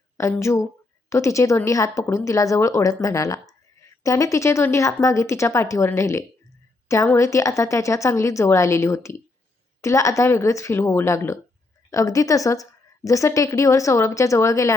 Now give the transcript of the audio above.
अंजू, तो तिचे दोन्ही हात पकडून तिला जवळ ओढत म्हणाला. त्याने तिचे दोन्ही हात मागे तिच्या पाठीवर नेले. त्यामुळे ती आता त्याच्या चांगलीच जवळ आलेली होती. तिला आता वेगळंच फील होऊ लागलं. अगदी तसंच जसं टेकडीवर सौरभच्या जवळ गेल्या.